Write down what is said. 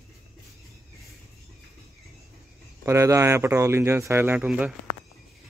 پر ایہدا آیا petrol engine silent ہوندا۔